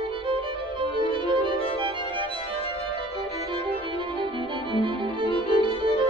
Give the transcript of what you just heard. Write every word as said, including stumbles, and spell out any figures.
(no speech)